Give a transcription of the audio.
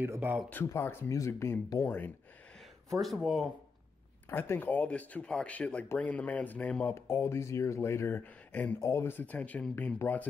About Tupac's music being boring. First of all, I think all this Tupac shit, like bringing the man's name up all these years later and all this attention being brought to